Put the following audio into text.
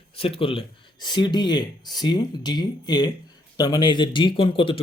ছেদ করলে CDA, CDA, তার মানে এই যে ডি কোণ কতটুকু?